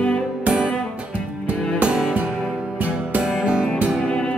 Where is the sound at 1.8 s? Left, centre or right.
Right.